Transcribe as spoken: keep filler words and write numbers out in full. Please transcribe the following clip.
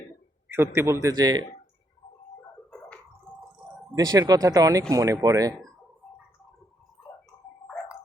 সত্যি বলতে যে দেশের কথাটা অনেক মনে পড়ে।